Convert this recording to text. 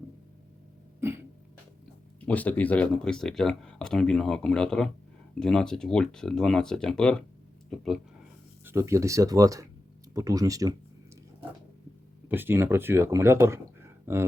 Ось такий зарядний пристрій для автомобільного акумулятора. 12 вольт 12 ампер, тобто 150 Вт потужністю. Постійно працює акумулятор.